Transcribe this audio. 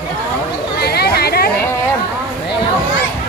Lại đây, lại đây. Mẹ em.